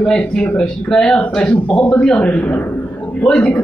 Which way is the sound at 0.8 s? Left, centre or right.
Centre.